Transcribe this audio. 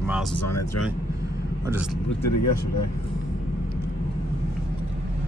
Miles was on that joint. I just looked at it yesterday.